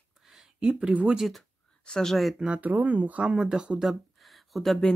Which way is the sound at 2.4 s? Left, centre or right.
Right.